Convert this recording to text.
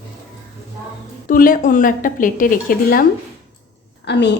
তুলে অন্য একটা প্লেটে রেখে দিলাম। আমি।